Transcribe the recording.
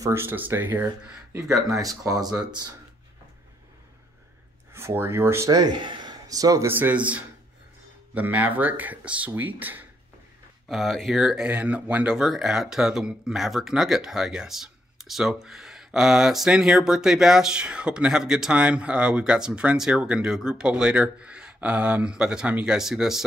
First to stay here. You've got nice closets for your stay. So this is the Maverik Suite here in Wendover at the Maverik Nugget, I guess. So staying here, birthday bash, hoping to have a good time. We've got some friends here. We're going to do a group poll later. By the time you guys see this,